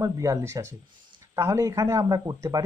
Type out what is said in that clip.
42 আছে। তাহলে এখানে আমরা করতে পারি।